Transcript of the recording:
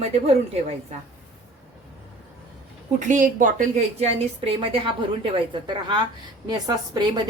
मध्ये भरून ठेवायचा. कुठली एक बॉटल घ्यायची आणि स्प्रेमध्ये हा भरून ठेवायचा. तर हा मी असा स्प्रेमध्ये.